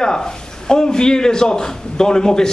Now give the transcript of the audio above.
Envier les autres dans le mauvais.